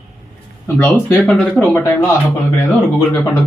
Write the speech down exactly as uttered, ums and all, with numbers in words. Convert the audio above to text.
Blouse பே பண்ணுறதுக்கு ரொம்ப டைம்லாம் ஆக போகிறது கிடையாது. ஒரு கூகுள் பே பண்ணுறதுக்கு.